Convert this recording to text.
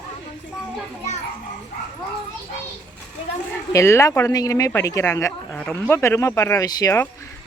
எல்லா குழந்தைங்களுமே படிக்கிறாங்க. ரொம்ப பெருமைப்படுற விஷயம்.